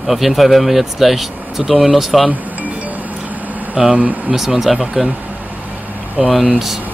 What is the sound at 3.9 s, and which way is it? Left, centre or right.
Speech, right.